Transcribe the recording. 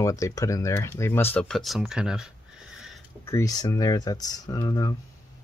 What they put in there. They must have put some kind of grease in there that's, I don't know.